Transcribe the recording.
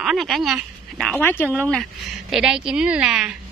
Nè cả nhà, đỏ quá chừng luôn nè. Thì đây chính là.